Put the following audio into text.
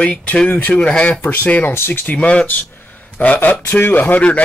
Week, 2, 2.5% on 60 months, up to 100.